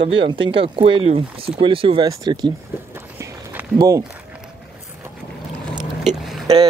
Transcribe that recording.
Sabia? Tem coelho, esse coelho silvestre aqui. Bom,